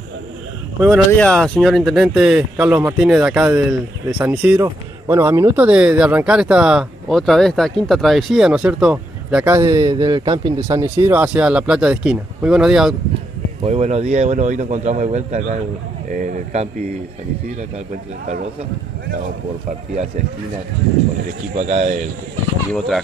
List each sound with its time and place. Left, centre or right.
0.7 s speech: centre
13.7 s a man's voice: right
21.5 s a man's voice: right